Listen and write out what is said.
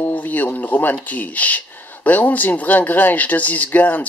Wie unromantisch. Bei uns in Frankreich, das ist ganz